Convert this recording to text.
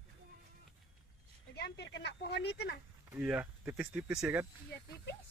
Tadi hampir kena pohon itu nah. Iya, tipis-tipis ya kan? Iya, tipis.